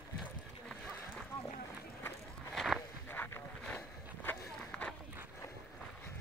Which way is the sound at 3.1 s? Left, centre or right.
Left.